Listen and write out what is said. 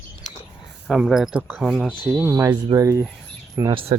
আমরা এতক্ষণ আছি মাইজবাড়ি নার্সারি।